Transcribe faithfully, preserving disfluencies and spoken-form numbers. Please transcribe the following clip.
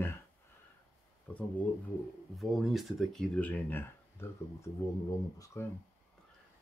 Потом волнистые такие движения, да, как будто волну, волну пускаем.